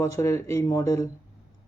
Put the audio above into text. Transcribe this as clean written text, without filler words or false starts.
বছরের এই মডেল।